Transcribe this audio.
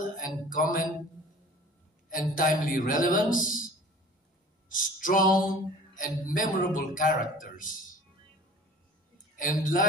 And comment and timely relevance, strong and memorable characters, and